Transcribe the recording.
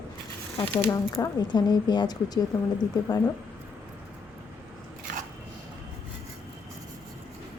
কাঁচা লঙ্কা। এখানে পেঁয়াজ কুচিও তোমরা দিতে পারো।